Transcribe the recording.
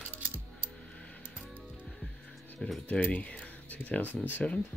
It's a bit of a dirty 2007.